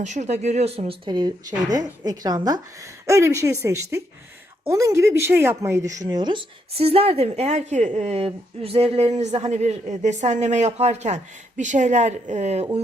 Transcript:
Şurada görüyorsunuz şeyde, ekranda. Öyle bir şey seçtik. Onun gibi bir şey yapmayı düşünüyoruz. Sizler de eğer ki üzerlerinizde hani bir desenleme yaparken bir şeyler.